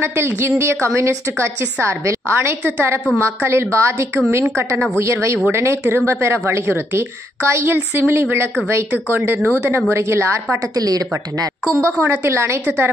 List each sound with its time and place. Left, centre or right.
0.0 s speech: right
10.8 s speech: right
12.0 s speech: right